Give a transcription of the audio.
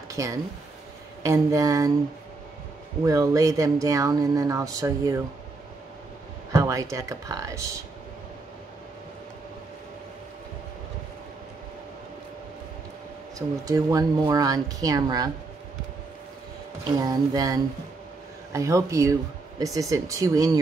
And then we'll lay them down, and then I'll show you how I decoupage. So we'll do one more on camera, and then I hope this isn't too in your